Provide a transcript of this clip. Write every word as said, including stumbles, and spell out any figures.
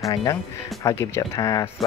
ហាញហ្នឹងហើយគេបញ្ជាក់ថា។